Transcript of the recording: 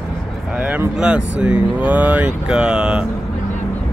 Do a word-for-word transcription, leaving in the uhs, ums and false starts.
I am blessing. Waika.